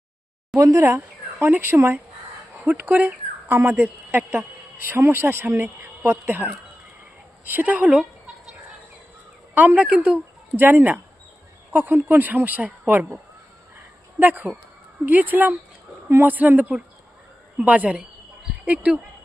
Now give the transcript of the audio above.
বন্ধুরা, অনেক সময় হুট করে আমাদের একটা সমস্যার সামনে পড়তে হয়। সেটা হলো, আমরা কিন্তু জানি না কখন কোন সমস্যায় পড়ব। দেখো, গিয়েছিলাম মছলন্দপুর বাজারে একটু।